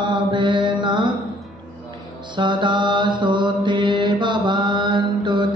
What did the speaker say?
Bhāvena sadā sotthī bhavantu.